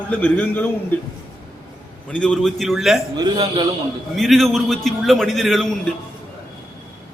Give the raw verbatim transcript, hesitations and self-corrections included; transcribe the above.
உள்ள மிருகங்களும் உண்டு. மனித உருவத்தில் உள்ள மிருகங்களும் உண்டு. மிருக உருவத்தில் உள்ள மனிதர்களும் உண்டு.